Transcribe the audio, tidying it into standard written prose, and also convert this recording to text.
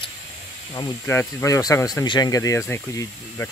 Amúgy lehet, hogy Magyarországon ezt nem is engedélyeznék, hogy így.